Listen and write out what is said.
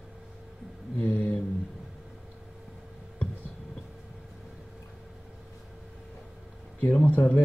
Eh, Quiero mostrarle